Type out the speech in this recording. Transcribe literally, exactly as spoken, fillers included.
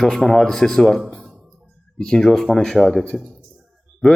Osman hadisesi var. İkinci Osman'ın şehadeti.